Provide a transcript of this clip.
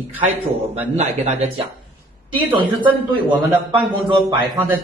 开左门来给大家讲。第一种就是针对我们的办公桌摆放在。